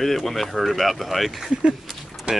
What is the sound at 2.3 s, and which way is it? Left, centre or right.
Music, right.